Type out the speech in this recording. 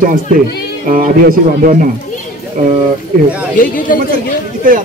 हस्ते आदिवासी बांधवांना.